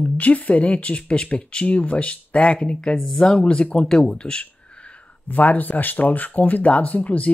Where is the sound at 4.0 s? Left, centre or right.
Left.